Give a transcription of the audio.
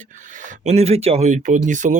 Вони витягують по одній соломинці.